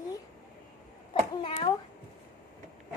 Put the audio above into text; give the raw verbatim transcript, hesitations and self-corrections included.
But now.